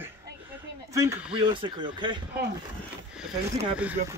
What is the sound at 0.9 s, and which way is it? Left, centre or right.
Speech, centre.